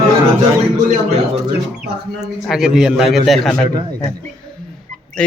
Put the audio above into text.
আগে দিয়ে আগে দেখান আগে। হ্যাঁ।